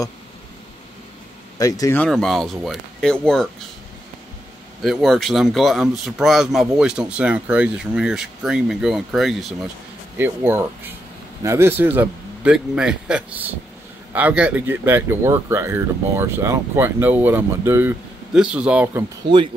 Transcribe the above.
1,800 miles away. It works. It works, and I'm glad. I'm surprised my voice don't sound crazy from here screaming, going crazy so much. It works. Now this is a big mess. I've got to get back to work right here tomorrow, so I don't quite know what I'm going to do. This is all completely